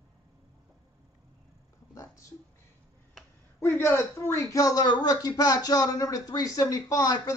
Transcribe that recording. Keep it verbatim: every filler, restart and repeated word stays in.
Datsyuk. We've got a three-color rookie patch auto number to three seventy-five for